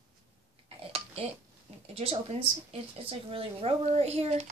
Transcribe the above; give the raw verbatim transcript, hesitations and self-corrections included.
It, it, it just opens. It, it's like really rubber right here.